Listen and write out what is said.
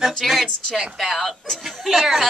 Jared's checked out. Here.